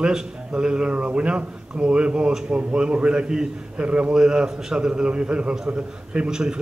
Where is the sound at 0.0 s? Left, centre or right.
Centre.